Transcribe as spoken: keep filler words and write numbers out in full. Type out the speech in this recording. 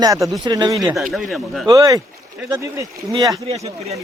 नाही, आता दुसरे नवीन या. नवीन आहे मग हा. ओय. ए, गं इकडे. तुम्ही या. दुसरी या शेतकरी.